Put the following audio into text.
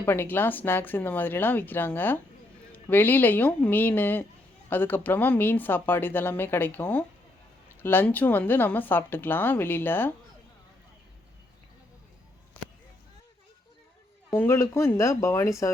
பண்ணிக்கலாம். ஸ்நாக்ஸ் இந்த மாதிரிலாம் விற்கிறாங்க. வெளியிலையும் மீன், அதுக்கப்புறமா மீன் சாப்பாடு இதெல்லாமே கிடைக்கும். லஞ்சும் வந்து நம்ம சாப்பிட்டுக்கலாம் வெளியில். உங்களுக்கும் இந்த பவானி சாகர்.